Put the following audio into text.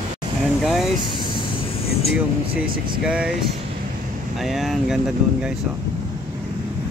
Ayan guys, ito yung C6 guys. Ayan, ganda doon guys oh.